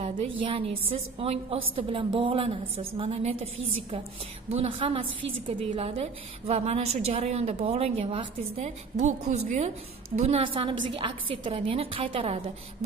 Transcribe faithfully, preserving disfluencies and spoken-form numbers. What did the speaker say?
Ya'ni siz ong osti bilan bog'lanasiz. Mana metafizika, buni hammasi fizika deyiladi va mana shu jarayonda bog'langan vaqtingizda bu ko'zgu bu narsani bizga aks ettiradi, ya'ni qaytaradi.